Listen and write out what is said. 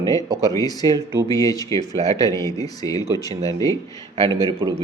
ఒక resale 2 BHK flat అనేది సేల్కి వచ్చిందండి. అండ్ మీరు ఇప్పుడు